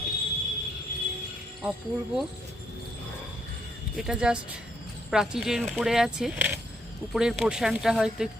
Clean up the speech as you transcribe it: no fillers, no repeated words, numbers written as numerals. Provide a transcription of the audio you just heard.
অপূর্ব। এটা জাস্ট প্রাচীরের উপরে আছে, উপরের পোর্শনটা হয়তো।